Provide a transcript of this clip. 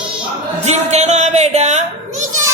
Gym কেন হবে এটা?